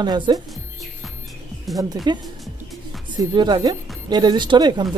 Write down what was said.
আছে, এখান থেকে সিপিইউর আগে এই রেজিস্টারে এখান থেকে।